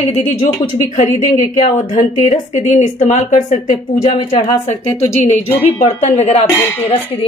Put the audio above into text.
दीदी जो कुछ भी खरीदेंगे क्या वो धनतेरस के दिन इस्तेमाल कर सकते हैं, पूजा में चढ़ा सकते हैं? तो जी नहीं, जो भी बर्तन वगैरह आप धनतेरस के दिन।